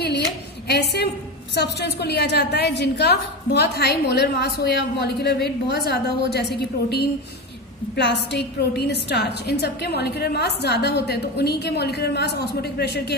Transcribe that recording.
के लिए ऐसे सब्सटेंस को लिया जाता है जिनका बहुत high molar mass हो या मॉलिक्यूलर वेट बहुत ज्यादा हो, जैसे कि protein, plastic, protein, starch, इन सबके मॉलिक्यूलर मास ज्यादा होते हैं, तो उन्हीं के molecular mass osmotic pressure के।